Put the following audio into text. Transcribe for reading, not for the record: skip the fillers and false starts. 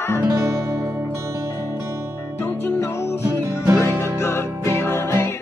Don't you know she could bring a good feeling?